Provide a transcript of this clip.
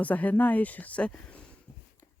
Загинаєш, все.